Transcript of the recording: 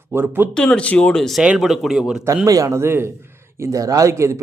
ஒரு புத்துணர்ச்சியோடு செயல்படக்கூடிய ஒரு தன்மையானது இந்த ராகு கேது.